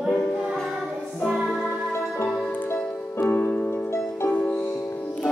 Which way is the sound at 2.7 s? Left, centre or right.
Left.